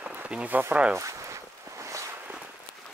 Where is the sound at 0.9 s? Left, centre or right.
Right.